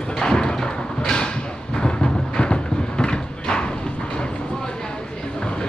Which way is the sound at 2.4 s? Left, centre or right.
Left.